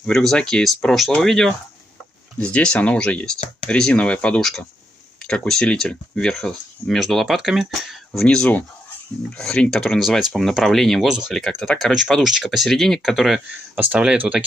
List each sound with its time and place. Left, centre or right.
0.0 s speech: centre
2.3 s speech: centre
4.4 s speech: centre
8.3 s speech: centre
11.1 s speech: centre
11.3 s speech: centre
12.2 s speech: centre
13.7 s speech: centre